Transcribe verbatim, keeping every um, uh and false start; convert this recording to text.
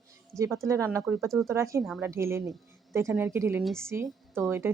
যে পাতিলে রান্না করি পাতিলে তো রাখি না, আমরা ঢেলে নিই। তো এখানে আর কি ঢেলে নিচ্ছি। তো এটা।